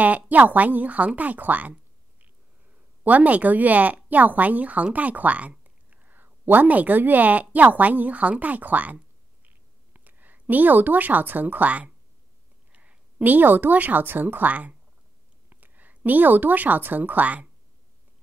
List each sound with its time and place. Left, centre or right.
0.0 s speech: right
3.0 s speech: right